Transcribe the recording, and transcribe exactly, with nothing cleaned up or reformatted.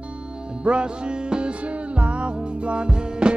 And brushes her long blonde hair.